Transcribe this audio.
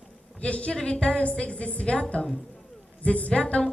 Я щиро вітаю всіх зі святом, зі святом.